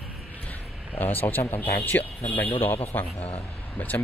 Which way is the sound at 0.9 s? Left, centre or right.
Left.